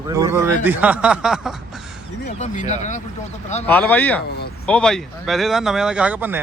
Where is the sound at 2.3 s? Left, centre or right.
Left.